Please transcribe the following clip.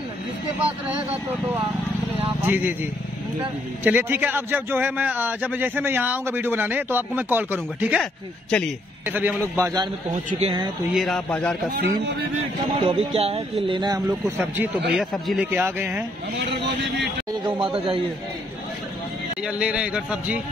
जिसके पास रहेगा तो अपने यहाँ। जी जी जी, चलिए ठीक है। अब जब जो है मैं जब जैसे मैं यहाँ आऊँगा वीडियो बनाने तो आपको मैं कॉल करूँगा, ठीक है। चलिए अभी हम लोग बाजार में पहुँच चुके हैं। तो ये रहा बाजार का सीन। तो अभी क्या है कि लेना है हम लोग को सब्जी, तो भैया सब्जी लेके आ गए हैं। गौ माता चाहिए, भैया ले रहे हैं इधर सब्जी।